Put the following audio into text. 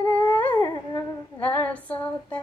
Life's so bad.